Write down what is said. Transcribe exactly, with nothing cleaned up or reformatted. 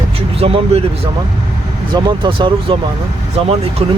Çünkü zaman böyle bir zaman. Zaman tasarruf zamanı, zaman ekonomi.